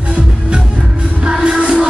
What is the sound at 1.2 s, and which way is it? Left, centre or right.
Music, right.